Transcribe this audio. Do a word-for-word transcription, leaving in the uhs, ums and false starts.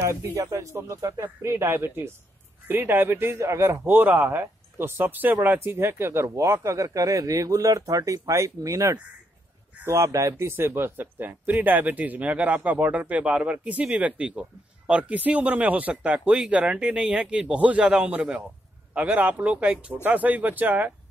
Diabetes आता है, जिसको हम लोग कहते हैं pre diabetes. Pre diabetes अगर हो रहा है तो सबसे बड़ा चीज है कि अगर वॉक अगर करें रेगुलर पैंतीस मिनट तो आप डायबिटीज से बच सकते हैं। प्री डायबिटीज में अगर आपका बॉर्डर पे बार बार किसी भी व्यक्ति को और किसी उम्र में हो सकता है, कोई गारंटी नहीं है कि बहुत ज्यादा उम्र में हो। अगर आप लोग का एक छोटा सा भी बच्चा है।